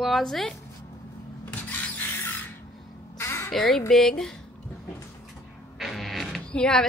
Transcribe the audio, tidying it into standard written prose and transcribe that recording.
Closet. Very big. You have a